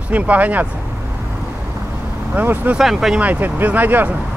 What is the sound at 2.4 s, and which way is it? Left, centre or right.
Speech, right.